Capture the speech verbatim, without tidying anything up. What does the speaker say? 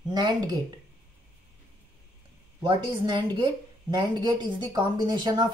NAND gate. What is NAND gate? NAND gate is the combination of